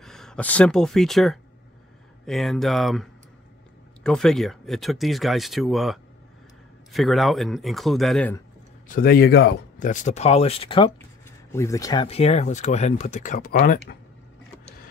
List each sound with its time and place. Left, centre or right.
0.0 s speech: centre
8.8 s speech: left